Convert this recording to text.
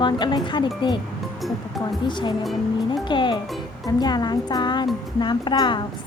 รณ์กันเลยค่ะเด็กๆ อุปกรณ์ที่ใช้ในวันนี้ได้แก่ น้ำยาล้างจาน น้ำเปล่า